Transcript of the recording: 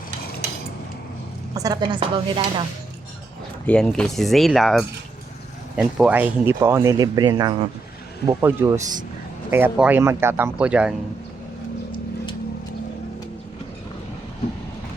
Masarap na ng sabaw nila, ano? Ayan guys, si Zaylab. Yan po ay hindi po ako nilibre ng buko juice. Kaya po kayo magtatampo dyan.